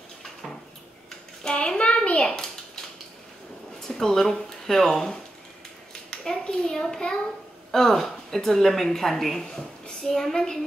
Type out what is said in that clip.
Daddy, Mommy. It's like a little pill. Look at your pill. Oh, it's a lemon candy. See, I'm gonna.